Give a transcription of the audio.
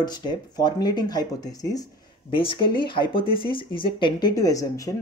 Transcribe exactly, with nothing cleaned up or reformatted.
Third step, formulating hypothesis. Basically, hypothesis is a tentative assumption.